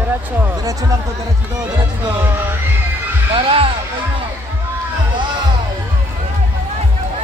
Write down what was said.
Diretso. Diretso lang to, diretso to, diretso to. Para, kayo.